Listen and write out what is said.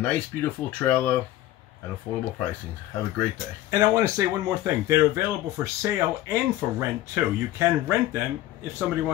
Nice, beautiful trailer at affordable pricing. Have a great day. And I want to say one more thing. They're available for sale and for rent too. You can rent them if somebody wants.